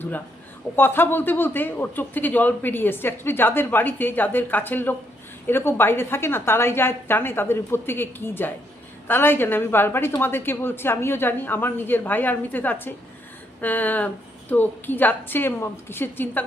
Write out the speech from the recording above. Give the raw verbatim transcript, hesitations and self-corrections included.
বন্ধুরা, ও কথা বলতে বলতে ওর চোখ থেকে জল বেরিয়ে এসছে। অ্যাকচুয়ালি যাদের বাড়িতে যাদের কাছের লোক এরকম বাইরে থাকে না, তারাই যায় জানে তাদের উপর থেকে কি যায়, তারাই জানে। আমি বারবারই তোমাদেরকে বলছি, আমিও জানি, আমার নিজের ভাই আর্মিতে আছে, তো কি যাচ্ছে, কিসের চিন্তা।